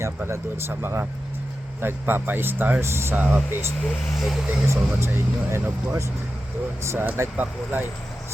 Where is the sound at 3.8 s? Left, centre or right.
Centre.